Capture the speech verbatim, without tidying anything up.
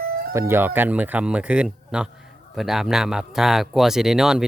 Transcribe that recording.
เพิ่นหยอกกันมื้อค่ำมื้อคืนเนาะเพิ่นอาบน้ำอาบท่ากว่าสิได้นอน.